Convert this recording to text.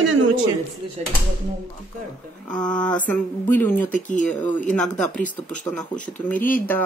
Ночи. Были у нее такие иногда приступы, что она хочет умереть, да.